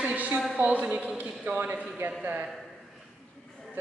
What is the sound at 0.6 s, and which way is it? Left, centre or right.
Speech, right.